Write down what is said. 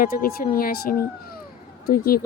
এত কিছু নিয়ে আসিনি, তুই কী।